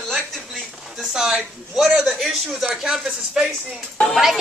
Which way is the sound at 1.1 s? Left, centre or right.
Centre.